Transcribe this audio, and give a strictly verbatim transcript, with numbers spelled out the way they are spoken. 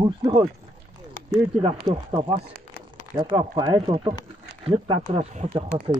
Хөрснийхөө дээжийг авч явахдаа бас ялгаа авахгүй, аль болох нэг газараас ухаж авахаасаа.